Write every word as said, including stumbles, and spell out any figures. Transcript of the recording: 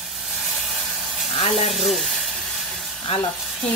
على الروز، على الطحين.